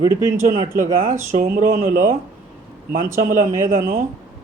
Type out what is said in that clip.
విడిపించునట్లుగా షోమ్రోనులో మంచముల మీదను.